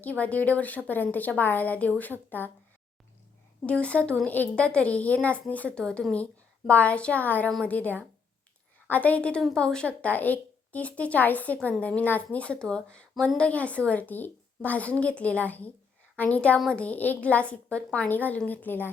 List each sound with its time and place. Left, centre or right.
0.0 s a woman's voice: left
3.7 s a woman's voice: centre